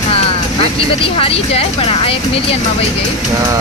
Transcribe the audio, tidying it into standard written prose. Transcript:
હા, બાકી બધી હારી જાય, પણ આ 1 મિલિયનમાં વહી ગઈ. હા.